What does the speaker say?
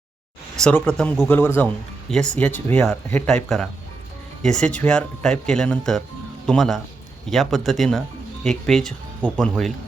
सर्वप्रथम गुगलवर जाऊन SHVR हे टाईप करा. SHVR type केल्यानंतर तुम्हाला या पद्धतीनं एक पेज ओपन होईल.